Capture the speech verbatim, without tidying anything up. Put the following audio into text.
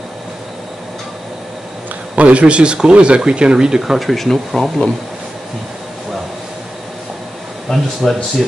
Well, which is cool is that we can read the cartridge, no problem. Well, I'm just glad to see it.